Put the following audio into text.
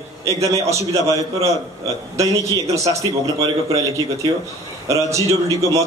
एकदमै असुविधा भएको र दैनिकी एकदम शास्ति भोग्नु परेको कुरा लेखिएको थियो र जीडब्ल्यूडीको।